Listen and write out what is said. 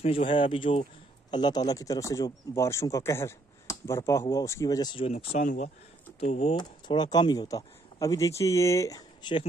इसमें जो है अभी जो अल्लाह ताला की तरफ से जो बारिशों का कहर बरपा हुआ उसकी वजह से जो नुकसान हुआ तो वो थोड़ा कम ही होता। अभी देखिए ये शेख।